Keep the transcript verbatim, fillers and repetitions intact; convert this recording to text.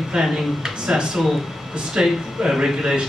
Planning, Sasol, the state uh, regulation.